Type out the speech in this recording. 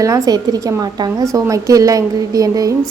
எல்லாம் சேர்த்திருக்க மாட்டாங்க. ஸோ மக்கிய எல்லா இன்க்ரீடியண்ட்டையும்.